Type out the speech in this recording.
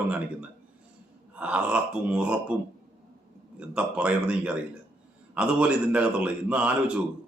കാണിക്കുന്നത്. അറപ്പും ഉറപ്പും എന്താ പറയണമെന്ന് എനിക്കറിയില്ല. അതുപോലെ ഇതിന്റെ അകത്തുള്ള ഇന്ന് ആലോചിച്ച് നോക്കൂ.